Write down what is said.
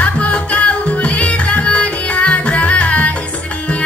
Hapo kauli zamani hata isimu.